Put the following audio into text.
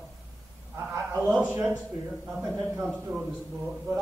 I love Shakespeare. I think that comes through in this book. But